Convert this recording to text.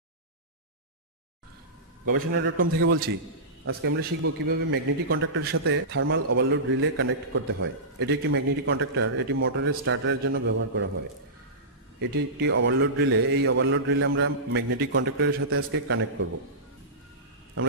গবেষণা.com থেকে বলছি। আজকে আমরা শিখব কিভাবে ম্যাগনেটিক কন্ট্রাক্টরের সাথে thermal overload relay connect করতে হয়। এটি একটি ম্যাগনেটিক কন্ট্রাক্টর, এটি মোটরের স্টার্টারের জন্য ব্যবহার করা হয়। এটি একটি ওভারলোড রিলে। এই ওভারলোড রিলে আমরা ম্যাগনেটিক কন্ট্রাক্টরের সাথে আজকে কানেক্ট করব। আমরা